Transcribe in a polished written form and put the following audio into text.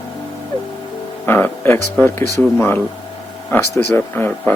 আর expire কিছু মাল আসতেছে আপনার।